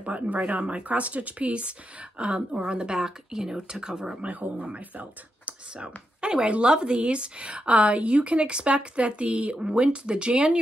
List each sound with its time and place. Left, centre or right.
0.0 s speech: right
4.6 s speech: right
6.2 s speech: right